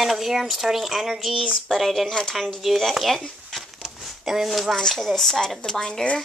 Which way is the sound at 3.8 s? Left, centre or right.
Centre.